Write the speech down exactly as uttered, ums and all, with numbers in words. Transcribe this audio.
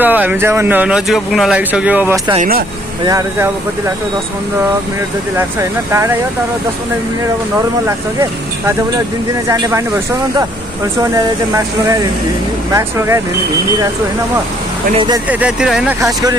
अब हामी चाहिँ अब नजिक पुग्न लागिसक्यो अवस्था होइन। यहाँबाट चाहिँ अब कति लाग्छ, दस पन्ध्र मिनट जति लाग्छ होइन। टाढै हो तर दस पन्ध्र मिनट अब नर्मल लाग्छ कि। आजभोलि दिनदिनै जाने बानी भइसक्यो नि त। अनि सोनियाले चाहिँ मास्क लगाएर हिँड् मास्क लगाएर हिँड हिँडिरहेको छु होइन म। अनि यता यतातिर होइन खास गरी।